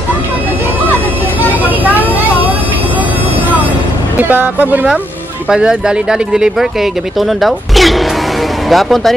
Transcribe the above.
Ipa kuan ma'am? Ipa dali-dali deliver kay gamitonon daw. Gapon tani.